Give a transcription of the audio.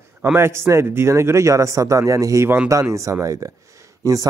Amma əksinə idi. Deyilənə görə yarasadan, yəni heyvandan insana idi. İnsan.